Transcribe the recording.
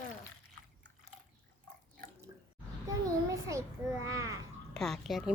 แก้วนี้ไม่ใส่เกลือ ค่ะ แก้วนี้